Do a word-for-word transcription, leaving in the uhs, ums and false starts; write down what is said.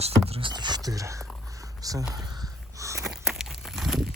сто три, сто чотири. Все.